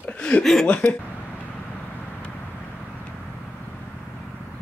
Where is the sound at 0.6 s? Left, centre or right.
Left.